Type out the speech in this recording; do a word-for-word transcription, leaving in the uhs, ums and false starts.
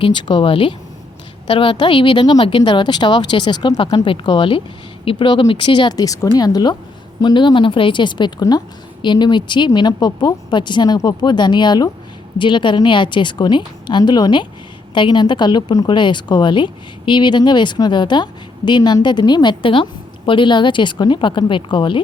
మగ్గించుకోవాలి. తర్వాత ఈ విధంగా మగ్గిన తర్వాత స్టవ్ ఆఫ్ చేసేసుకొని పక్కన పెట్టుకోవాలి. ఇప్పుడు ఒక మిక్సీ జార్ తీసుకొని అందులో ముందుగా మనం ఫ్రై చేసి పెట్టుకున్న ఎండుమిర్చి, మినప్పప్పు, పచ్చిశనగపప్పు, ధనియాలు, జీలకర్రని యాడ్ చేసుకొని అందులోనే తగినంత కల్లుప్పును కూడా వేసుకోవాలి. ఈ విధంగా వేసుకున్న తర్వాత దీన్ని అంతటిని మెత్తగా పొడిలాగా చేసుకొని పక్కన పెట్టుకోవాలి.